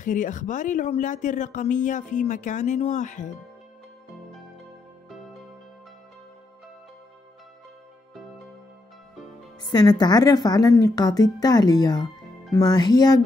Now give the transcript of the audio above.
آخر أخبار العملات الرقمية في مكان واحد. سنتعرف على النقاط التالية. ما هي؟